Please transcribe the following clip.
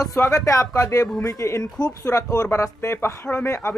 स्वागत है आपका देवभूमि के इन खूबसूरत और बरसते पहाड़ों में। अब।